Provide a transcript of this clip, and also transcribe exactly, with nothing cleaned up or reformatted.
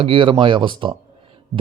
ഭാഗ്യകരമായ അവസ്ഥ.